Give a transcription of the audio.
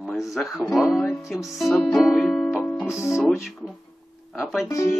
Мы захватим с собой по кусочку апатита.